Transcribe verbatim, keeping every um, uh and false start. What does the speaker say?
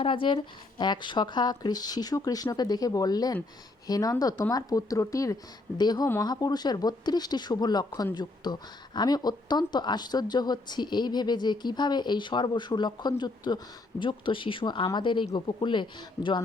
মহারাজের এক সখা শিশু কৃষ্ণকে দেখে বললেন, হে নন্দ, তোমার পুত্রটির দেহ মহাপুরুষের বত্রিশটি শুভ লক্ষণযুক্ত। আমি অত্যন্ত আশ্চর্য হচ্ছি এই ভেবে যে কিভাবে এই সর্বসুলক্ষণযুক্ত যুক্ত শিশু আমাদের এই গোপকুলে জন্ম।